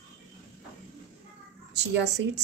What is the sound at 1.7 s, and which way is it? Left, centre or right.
Speech, right.